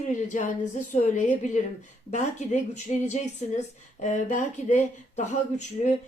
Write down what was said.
Çevrileceğinizi söyleyebilirim. Belki de güçleneceksiniz. Belki de daha güçlü.